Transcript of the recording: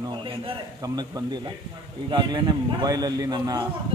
ಗಮನಕ್ಕೆ ಬಂದಿಲ್ಲ. ಈಗಾಗಲೇ ಮೊಬೈಲಲ್ಲಿ ನನ್ನ.